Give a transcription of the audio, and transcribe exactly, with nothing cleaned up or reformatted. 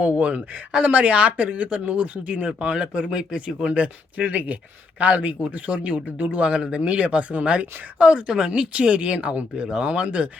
ஓன்னு. அந்த மாதிரி ஆத்தர் கீத்தர்னு ஊர் சுற்றின்னு இருப்பாங்கல்ல, பெருமை பேசிக்கொண்டு சில்லறைக்கு காலடிக்கு விட்டு சொரிஞ்சு விட்டு துட்டு வாங்குற இந்த மீடியா பசங்க மாதிரி ஒருத்தவன் நிச்சேரியன் அவன் பேர். அவன் வந்து.